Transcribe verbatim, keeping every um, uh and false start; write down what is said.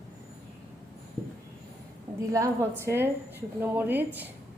দিলাম হচ্ছে শুকনো মরিচ।